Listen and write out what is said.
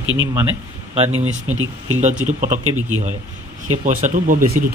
কিনিম মানে, বা নিউমিছমেটিক ফিল্ডত যিটো পটককৈ বিক্ৰী হয়, সেই পইচাটো বৰ বেছি।